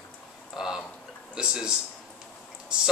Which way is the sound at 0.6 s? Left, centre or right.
Centre.